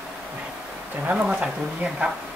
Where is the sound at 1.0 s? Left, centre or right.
Centre.